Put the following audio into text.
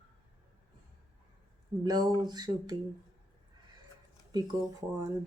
Blouse शिवते, pico fall.